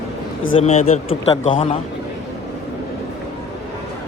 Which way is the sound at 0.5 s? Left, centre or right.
Left.